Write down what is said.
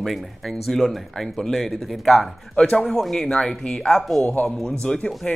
Mình này, anh Duy Luân này, anh Tuấn Lê đến từ Genka này. Ở trong cái hội nghị này thì Apple họ muốn giới thiệu thêm.